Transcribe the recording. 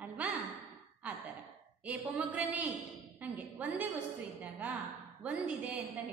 ಅಲ್ವಾ? ಆ ಥರ ಎ ಪೊಮೊಗ್ರನೇಟ್. ಹಾಗೆ ಒಂದೇ ವಸ್ತು ಇದ್ದಾಗ ಒಂದಿದೆ ಅಂತ.